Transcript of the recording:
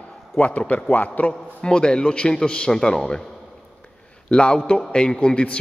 4x4 modello 169. L'auto è in condizione